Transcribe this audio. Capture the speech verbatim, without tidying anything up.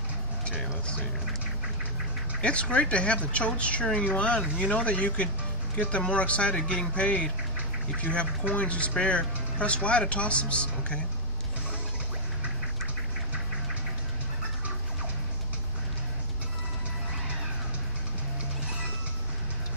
Okay, let's see. It's great to have the chodes cheering you on. You know that you could get them more excited getting paid. If you have coins you spare, press Y to toss some... Okay.